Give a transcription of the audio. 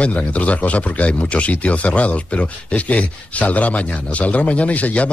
Entre otras cosas porque hay muchos sitios cerrados, pero es que saldrá mañana y se llama.